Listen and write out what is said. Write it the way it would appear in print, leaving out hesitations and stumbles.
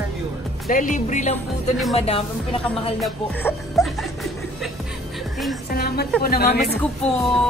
Dahil libre lang po ito ni Madam, ang pinakamahal na po. Okay, salamat po, namamas ko po.